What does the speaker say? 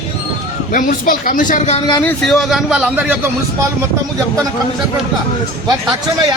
మేము municipal commissioner కానీ CO కానీ వాళ్ళందరూ చెప్తాం. మున్సిపల్ మొత్తం చెప్తాను, కమిషనర్ కూడా వాళ్ళు తక్షణమే.